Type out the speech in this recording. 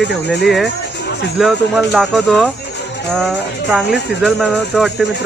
ठेवलेली आहे. शिजल्यावर तुम्हाला दाखवतो. चांगली शिजल मला तर वाटते मित्र.